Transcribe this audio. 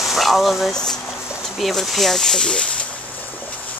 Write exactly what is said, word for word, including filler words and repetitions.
for all of us to be able to pay our tribute.